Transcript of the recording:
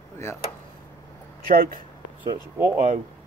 Yeah. Choke, so it's auto.